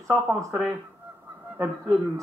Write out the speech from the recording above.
Cell phones today. And